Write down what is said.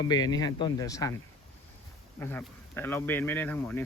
เบนนี่ฮะต้นจะสั้น นะครับ แต่เราเบนไม่ได้ทั้งหมดนี่